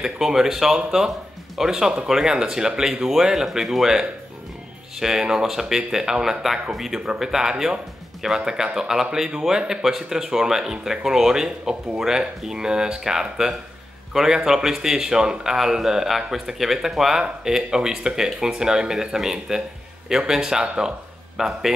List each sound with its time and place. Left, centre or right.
0.0 s a man's voice: centre